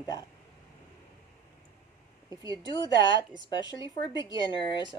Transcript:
That. If you do that, especially for beginners,